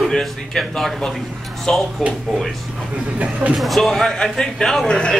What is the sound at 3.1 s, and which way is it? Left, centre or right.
Speech, right.